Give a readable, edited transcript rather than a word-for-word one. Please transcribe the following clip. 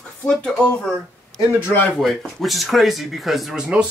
Flipped over in the driveway, which is crazy because there was no